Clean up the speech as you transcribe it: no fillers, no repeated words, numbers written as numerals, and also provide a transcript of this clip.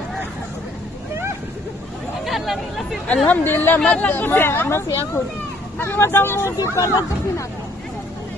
Alhamdulillah, mafi ako. Si Madam Moody pala.